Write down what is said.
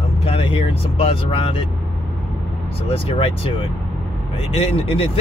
I'm kind of hearing some buzz around it, so let's get right to it. And the